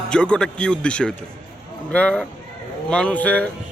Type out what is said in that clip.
যজ্ঞটা কি উদ্দেশ্যে হইতেছে? আমরা মানুষের।